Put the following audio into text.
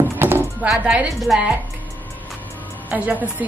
But I dyed it black. As y'all can see,